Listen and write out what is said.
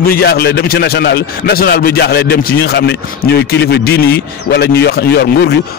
Bu jaaxle dem ci national, national bu jaaxle dem ci ñi nga xam ne ñooy kilifa diini yi wala ñu yor nguur gi.